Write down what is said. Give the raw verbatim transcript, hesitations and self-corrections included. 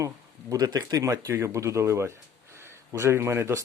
Буде текти, мать його, буду доливати. Уже він в мене.